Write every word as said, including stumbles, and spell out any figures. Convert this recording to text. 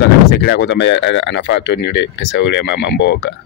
Kabisa kile ya kwanza ambaye anafaa tu ni ile pesa yule mama mboga.